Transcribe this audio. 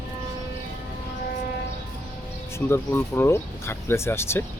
সুন্দরবন 15 ঘাট প্লেসে আসছে।